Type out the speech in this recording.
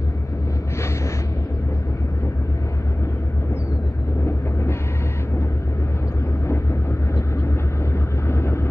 (no speech)